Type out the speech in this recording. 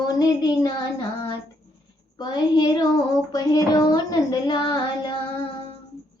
ને દીનાનાથ, પહેરો પહેરો નંદલાલા.